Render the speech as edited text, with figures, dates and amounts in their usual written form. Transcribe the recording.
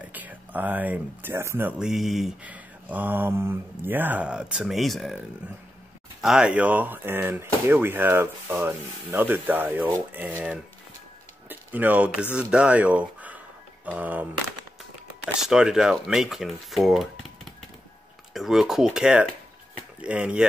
I'm definitely, yeah, it's amazing. Alright, y'all, and here we have another dial, and you know, this is a dial I started out making for a real cool cat, and yeah,